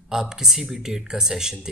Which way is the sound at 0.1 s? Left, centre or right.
Centre.